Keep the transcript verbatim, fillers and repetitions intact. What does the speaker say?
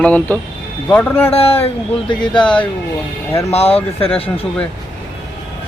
তো ঘটনাটা বলতে কি, তা এর মাও গেছে রেশন শুভে।